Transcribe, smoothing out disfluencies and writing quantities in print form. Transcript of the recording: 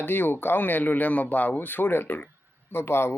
တိကိုကောင်းတယ်လို့လည်းမပါဘူးဆိုးတယ်လို့မပါဘူး။